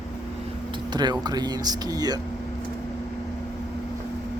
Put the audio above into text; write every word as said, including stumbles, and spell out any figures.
Тут три українські є.